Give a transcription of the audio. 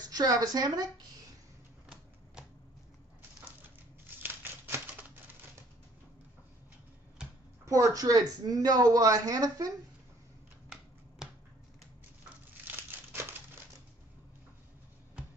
Travis Hamonic. Portraits, Noah Hanifin.